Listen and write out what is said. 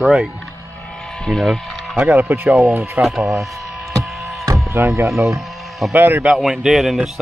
Great. You know, I got to put y'all on the tripod because I ain't got no, my battery about went dead in this